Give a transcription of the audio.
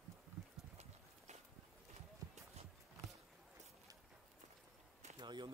Now you'll